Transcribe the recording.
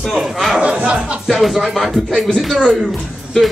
That was like Michael Caine was in the room doing.